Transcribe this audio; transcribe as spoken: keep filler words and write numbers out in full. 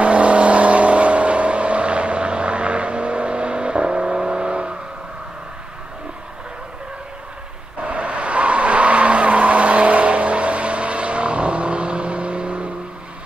(no speech)